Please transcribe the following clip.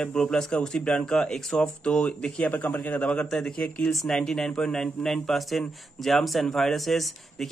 बोरोप्लस का उसी ब्रांड का एक्सऑफ। तो देखिए यहाँ पर कंपनी का दावा करता है, देखिए kills 99.99% germs and viruses. देखिए।